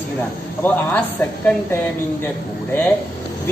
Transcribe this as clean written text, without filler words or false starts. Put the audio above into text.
അപ്പോൾ ആ സെക്കൻഡ് ടേമിന്റെ കൂടെ.